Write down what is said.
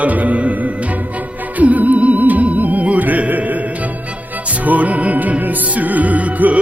눈물에 손수건.